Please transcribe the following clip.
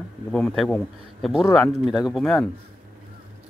이거 보면 대공. 물을 안 줍니다. 이거 보면.